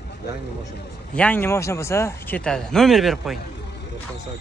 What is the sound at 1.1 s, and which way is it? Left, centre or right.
Speech, centre.